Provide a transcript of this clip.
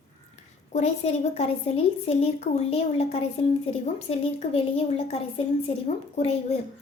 குறை செறிவு கரைசலில் செல்லிற்கு உள்ளே உள்ள கரைசலின் செறிவும் செல்லிற்கு வெளியே உள்ள கரைசலின் செறிவும் குறைவு.